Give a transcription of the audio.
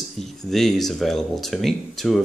These available to me, two